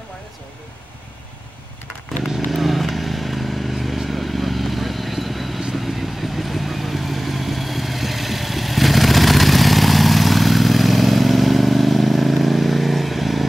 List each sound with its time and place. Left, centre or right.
2.2 s vehicle: centre